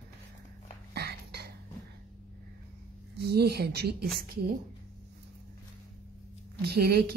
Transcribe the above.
And ये है जी इसके घेरे की।